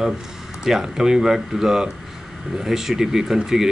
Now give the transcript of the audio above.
Yeah, coming back to the HTTP configuration.